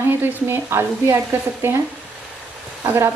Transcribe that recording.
चाहें तो इसमें आलू भी ऐड कर सकते हैं। अगर आप।